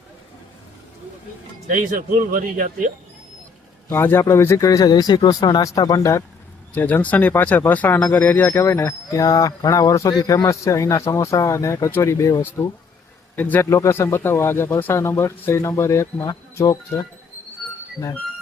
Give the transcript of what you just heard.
दही से फुल भरी जाती है। તો આજે આપણે વિઝિટ કરી છે જય શ્રી કૃષ્ણ નાસ્તા ભંડાર, જે જંકશનની પાછળ પરસાણા નગર એરિયા કહેવાય ને, ત્યાં ઘણા વર્ષોથી ફેમસ છે અહીંના સમોસા અને કચોરી બે વસ્તુ. એક્ઝેક્ટ લોકેશન બતાવો. આજે પરસાણા નંબર 3 નંબર 1માં ચોક છે ને.